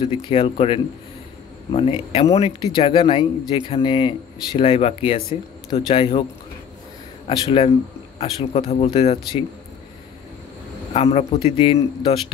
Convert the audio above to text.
যদি খেয়াল করেন, মানে এমন একটি জায়গা নাই যেখানে সেলাই বাকি আছে। তো যাই হোক, আসলে আমি আসল কথা বলতে যাচ্ছি। আমরা প্রতিদিন 10টা।